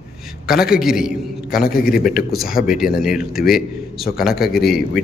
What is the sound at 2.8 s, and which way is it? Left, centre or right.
Speech, centre.